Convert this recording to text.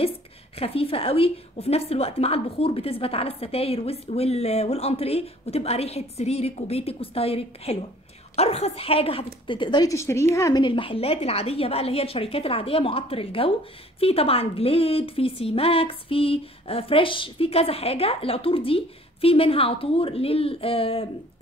المسك خفيفة قوي، وفي نفس الوقت مع البخور بتثبت على الستاير والانتريه، وتبقى ريحه سريرك وبيتك وستايرك حلوة. ارخص حاجة هتقدري تشتريها من المحلات العادية بقى اللي هي الشركات العادية، معطر الجو، في طبعا جليد، في سي ماكس، في فريش، في كذا حاجة. العطور دي في منها عطور.